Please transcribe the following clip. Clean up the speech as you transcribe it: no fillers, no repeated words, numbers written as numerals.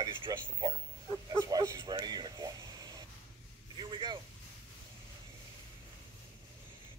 Dressed the part. That's why she's wearing a unicorn. Here we go.